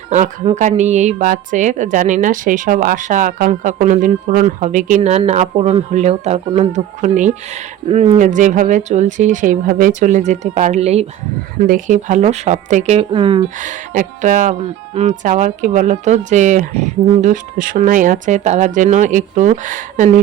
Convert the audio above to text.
আকাঙ্ক্ষা নিয়েই বাঁচে। জানি না সেই সব আশা আকাঙ্ক্ষা কোনোদিন পূরণ হবে কি না, না পূরণ হলেও তার কোনো দুঃখ নেই। যেভাবে চলছি সেইভাবেই চলে যেতে পারলেই দেখি ভালো। সব থেকে একটা চাওয়ার কি বলতো, যে দুষ্ট সোনাই আছে তারা যেন একটু।